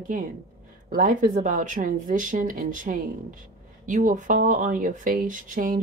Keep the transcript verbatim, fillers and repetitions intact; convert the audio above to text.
Again, life is about transition and change. You will fall on your face, change.